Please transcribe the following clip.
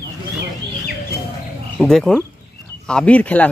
দেখুন আবির খেলা।